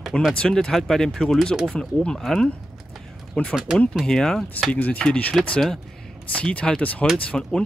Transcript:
Und man zündet halt bei dem Pyrolyseofen oben an und von unten her, deswegen sind hier die Schlitze, zieht halt das Holz von